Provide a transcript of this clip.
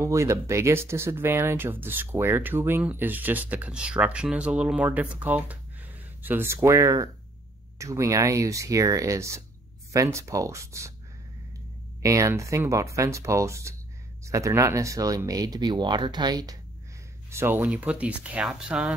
Probably the biggest disadvantage of the square tubing is just the construction is a little more difficult. So the square tubing I use here is Fenceposts. And the thing about fence posts is that they're not necessarily made to be watertight. So when you put these caps on,